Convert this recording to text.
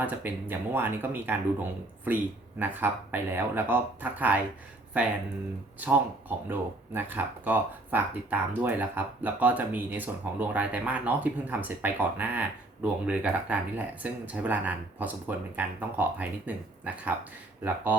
จะเป็นอย่างเมื่อวานนี้ก็มีการดูดวงฟรีนะครับไปแล้ว แล้วก็ทักทายแฟนช่องของโดนะครับ ก็ฝากติดตามด้วยแล้วครับ แล้วก็จะมีในส่วนของดวงรายไตรมาสเนาะที่เพิ่งทำเสร็จไปก่อนหน้าดวงเดือนกรกฎาคมนี่แหละ ซึ่งใช้เวลานานพอสมควรเหมือนกันต้องขออภัยนิดนึงนะครับ แล้วก็